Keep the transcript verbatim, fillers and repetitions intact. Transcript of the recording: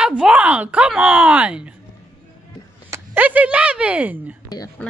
Wrong. Come on. It's eleven.